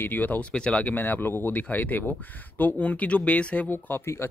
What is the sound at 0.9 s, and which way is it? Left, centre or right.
Speech, left.